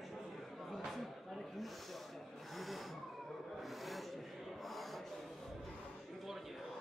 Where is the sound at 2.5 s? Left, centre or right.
Centre.